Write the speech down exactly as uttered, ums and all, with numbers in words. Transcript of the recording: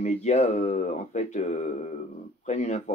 Médias, euh, en fait, euh, prennent une information.